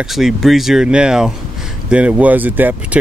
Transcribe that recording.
Actually breezier now than it was at that particular